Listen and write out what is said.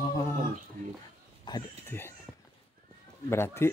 Ada itu ya. Berarti.